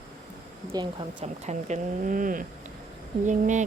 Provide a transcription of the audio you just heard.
แย่งความสำคัญกัน แย่งแม่